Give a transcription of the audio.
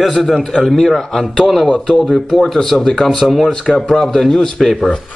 Resident Elmira Antonova told reporters of the Komsomolskaya Pravda newspaper.